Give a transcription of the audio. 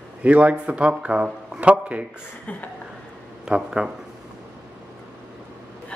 He likes the pup cup. Pup cakes. Pup cup.